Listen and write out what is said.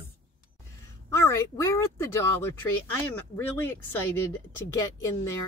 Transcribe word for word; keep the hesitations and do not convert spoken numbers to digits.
All right, we're at the Dollar Tree. I am really excited to get in there.